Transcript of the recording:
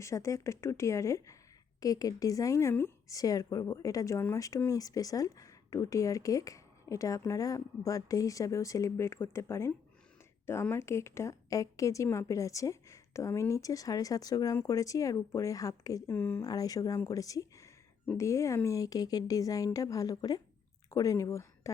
সাথে একটা 2 টিয়ারের কেকের ডিজাইন আমি শেয়ার করব। এটা জন্মাষ্টমী স্পেশাল 2 টিয়ার কেক। এটা আপনারা বার্থডে হিসাবেও সেলিব্রেট করতে পারেন। তো আমার কেকটা 1 কেজি মাপের আছে। তো আমি নিচে 750 গ্রাম করেছি আর উপরে হাফ কেজি 250 গ্রাম করেছি। দিয়ে আমি এই কেকের ডিজাইনটা ভালো করে করে নেব।